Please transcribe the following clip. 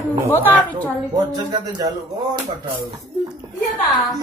Mbok ta Rijal iku. Bojes kate njaluk kon padahal. Iya ta?